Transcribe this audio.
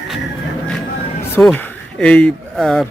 So এই।